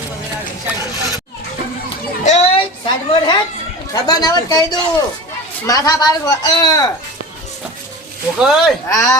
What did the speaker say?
એ સાઈડમાં હેડ, ખબર ના હોય તો કહી દઉં, માથા પાડ. ઓકે. હા.